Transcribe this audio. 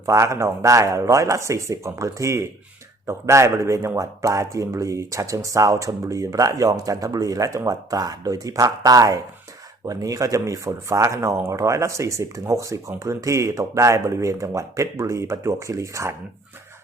ฟ้าคะนองได้ร้อยละ 40 ของพื้นที่ ตกได้บริเวณจังหวัดปราจีนบุรี ฉะเชิงเทราชลบุรี ระยอง จันทบุรี และจังหวัดตราด โดยที่ภาคใต้ วันนี้ก็จะมีฝนฟ้าคะนองร้อยละ 40-60 ของพื้นที่ ตกได้บริเวณจังหวัดเพชรบุรี ประจวบคีรีขันธ์